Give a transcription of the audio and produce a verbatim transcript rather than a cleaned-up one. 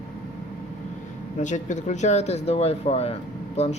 Значить, підключаєтесь до Wi-Fi.